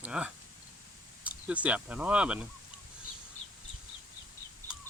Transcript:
นะ คือแซ่บแท้เนาะบัดนี้